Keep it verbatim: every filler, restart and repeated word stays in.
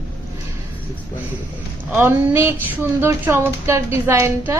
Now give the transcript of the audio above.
Six point zero five. অনেক সুন্দর চমৎকার ডিজাইনটা।